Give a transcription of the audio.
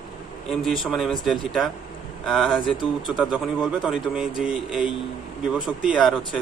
mg সমান ms del theta. যেহেতু উচ্চতা যখনই বলবে তখনই তুমি যে এই বিভব শক্তি আর হচ্ছে।